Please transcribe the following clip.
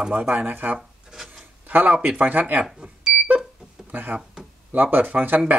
300 ใบนะครับ ถ้าเราปิดฟังก์ชัน ad นะครับ เราเปิดฟังก์ชัน